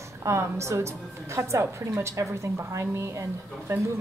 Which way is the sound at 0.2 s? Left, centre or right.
Right.